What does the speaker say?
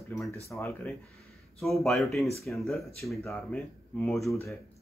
Supplement इस्तेमाल करें। सो biotin इसके अंदर अच्छी मिकदार में मौजूद है।